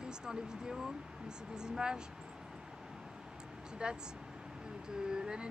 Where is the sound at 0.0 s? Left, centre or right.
Centre.